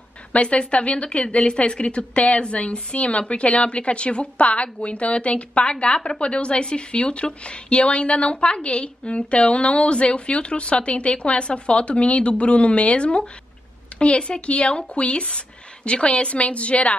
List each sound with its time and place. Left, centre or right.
0.3 s a woman's voice: left